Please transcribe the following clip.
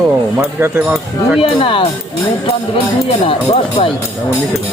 মাঠ ঘাটে মাছ। 2 আনা মুখ টান দিবেন, 2 আনা 10 পাই। আমার নিচে।